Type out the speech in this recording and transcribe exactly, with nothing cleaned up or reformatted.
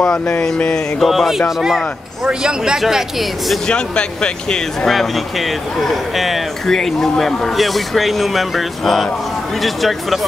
Name, man, and go by down the line. We're young backpack We jerk. Kids. It's young backpack kids, gravity uh-huh. kids, and create new members. Yeah, we create new members. Well, we just jerk for the